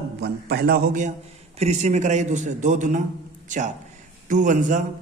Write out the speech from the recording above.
1, पहला हो गया। फिर इसी में कराइए दूसरे, 2 दूना 4, 2 1 ज़ा।